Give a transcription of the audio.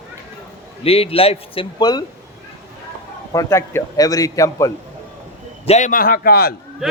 Lead life simple, protect every temple. Jai Mahakal.